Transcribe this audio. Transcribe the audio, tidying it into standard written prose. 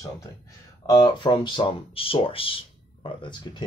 Something from some source. All right, let's continue.